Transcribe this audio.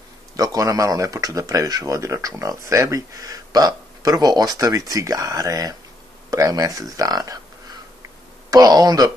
Dok ona malo ne počne da previše vodi računa o sebi, pa prvo ostavi cigare pre mesec dana. Pa onda